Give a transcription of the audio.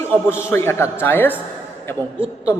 অবশ্যই এটা জায়েজ এবং উত্তম।